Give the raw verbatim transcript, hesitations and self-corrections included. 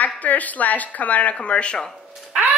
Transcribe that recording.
Actor slash come out in a commercial.